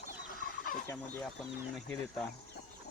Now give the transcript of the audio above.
त्याच्यामध्ये आपण हे देता.